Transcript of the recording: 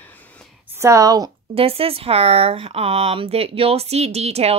So this is her. That you'll see details.